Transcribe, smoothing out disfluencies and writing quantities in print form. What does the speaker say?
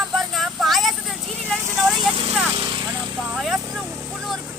பாருங்க, பாயாசத்துல சீனி இல்லைன்னு சொன்னா ஏத்துப்பேன். ஆனா பாயாசத்துல உப்புன்னு ஒரு.